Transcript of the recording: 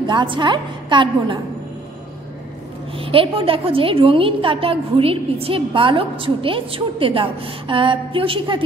গাছ আর কাটবো না। এরপর দেখো যে রঙিন কাটা ঘুড়ির পিছে বালক ছুটে ছুটতে দাও। প্রিয় শিক্ষার্থী।